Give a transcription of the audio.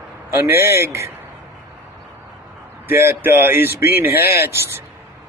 An egg that is being hatched.